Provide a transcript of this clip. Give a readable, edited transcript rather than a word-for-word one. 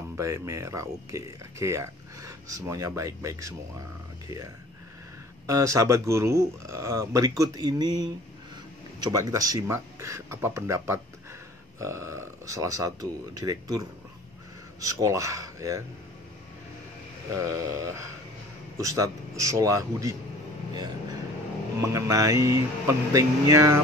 Sampai Merauke. Oke ya, semuanya baik-baik semua. Oke ya. Sahabat guru, berikut ini coba kita simak apa pendapat salah satu direktur sekolah ya, Ustadz Solahuddin ya, mengenai pentingnya